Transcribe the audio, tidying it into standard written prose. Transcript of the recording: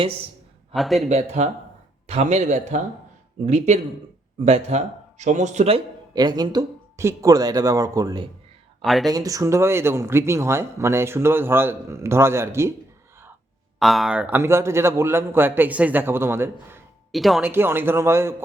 হাতের ব্যথা, থামের ব্যথা, গ্রিপের ব্যথা সমস্তটাই এটা কিন্তু ঠিক করে দেয় এটা ব্যবহার করলে। আর এটা কিন্তু সুন্দরভাবে এই দেখুন গ্রিপিং হয়, মানে সুন্দরভাবে ধরা ধরা যায় আর কি। আর আমি কয়েকটা যেটা বললাম, কয়েকটা এক্সারসাইজ দেখাবো তোমাদের। এটা অনেকে অনেক ধরনভাবে।